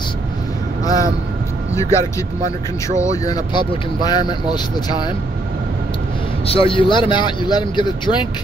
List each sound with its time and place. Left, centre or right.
0.8 s vehicle: centre
1.7 s speech: centre
3.0 s speech: centre
6.4 s a man's voice: left